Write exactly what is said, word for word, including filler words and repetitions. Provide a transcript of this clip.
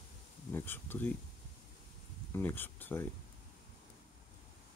Niks op drie. Niks op twee.